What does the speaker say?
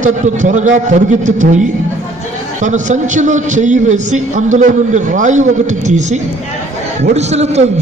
తట్టు త్వరగా పరుగెత్తిపోయి తన సంచిలో చెయ్యి వేసి అందులో నుండి రాయి ఒకటి తీసి ఒడిసెలతో.